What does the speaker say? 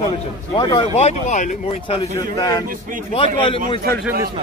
Why do I look more intelligent than? Why do I look more intelligent than this man?